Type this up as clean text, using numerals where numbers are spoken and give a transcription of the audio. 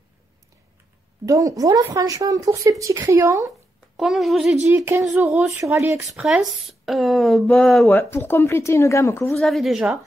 Donc voilà, franchement, pour ces petits crayons, comme je vous ai dit, 15 € sur AliExpress, bah ouais, pour compléter une gamme que vous avez déjà.